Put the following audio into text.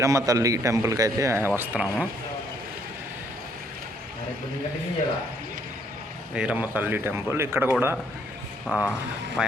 వీరమ్మ తల్లి టెంపుల్కి అయితే వస్తున్నాము. వీరమ్మ తల్లి టెంపుల్ ఇక్కడ కూడా.